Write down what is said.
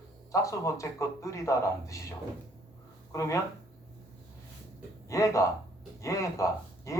짝수 번째 것들이다라는 뜻이죠. 그러면 얘가 얘가.